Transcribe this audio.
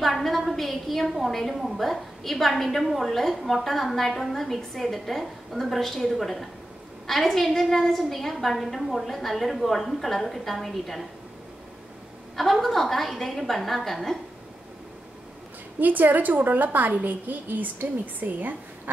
Bun നമ്മൾ bake ചെയ്യാൻ പോണതിന് മുമ്പ് ഈ ബണ്ണിന്റെ മുകളിൽ മുട്ട നന്നായിട്ടൊന്ന് മിക്സ് ചെയ്തിട്ട് ഒന്ന് ബ്രഷ് ചെയ്ത് കൊടുക്കണം. അങ്ങനെ ചെയ്യുന്നത് എന്തിനാന്ന് വെച്ചിട്ടുണ്ടെങ്കിൽ ബണ്ണിന്റെ മുകളിൽ നല്ലൊരു ഗോൾഡൻ കളർ കിട്ടാൻ വേണ്ടിയിട്ടാണ്. അപ്പൊ നമുക്ക് നോക്കാം ഇതെങ്ങനെ ബണ്ണാക്കാന്ന്. ഇനി ചെറു ചൂടുള്ള പാലിലേക്ക് ഈസ്റ്റ് മിക്സ് ചെയ്യുക.